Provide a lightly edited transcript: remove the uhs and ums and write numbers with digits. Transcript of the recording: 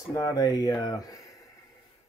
It's not a